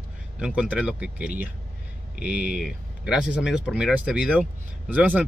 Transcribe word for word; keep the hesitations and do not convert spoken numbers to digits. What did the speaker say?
No encontré lo que quería. Y gracias, amigos, por mirar este video. Nos vemos en el